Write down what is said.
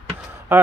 All